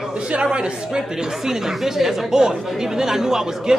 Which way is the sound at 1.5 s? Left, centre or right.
Centre.